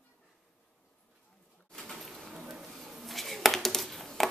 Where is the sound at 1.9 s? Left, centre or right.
Centre.